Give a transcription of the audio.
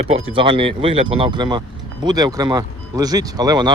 Портить загальний вигляд, вона окремо буде, окремо лежить, але вона.